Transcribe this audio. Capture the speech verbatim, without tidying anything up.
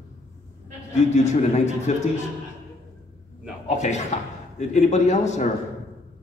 Do you, do you in the nineteen fifties? No. Okay. Anybody else or?